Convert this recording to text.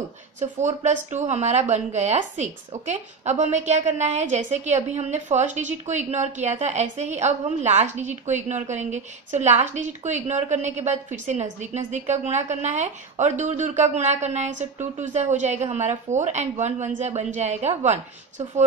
सो 4 plus 2 हमारा बन गया 6। ओके, अब हमें क्या करना है, जैसे कि अभी हमने फर्स्ट डिजिट को इग्नोर किया था, ऐसे ही अब हम लास्ट डिजिट को इग्नोर करेंगे। So last digit को इग्नोर करने के बाद फिर से नज़दीक नज़दीक का गुणा करना है और दूर दूर का गुणा करना है। सो 2 2 ज़ा हो जाएगा हमारा 4 एंड 1 1 ज़ा बन जाएगा 1। सो 4।